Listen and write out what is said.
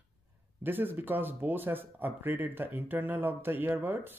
This is because Bose has upgraded the internal of the earbuds.